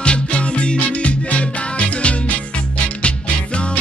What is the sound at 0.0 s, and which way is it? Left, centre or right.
Music, left.